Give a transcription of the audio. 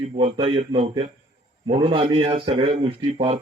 बोलता येत नव्हत्या, म्हणून आम्ही ह्या सगळ्या गोष्टी पार.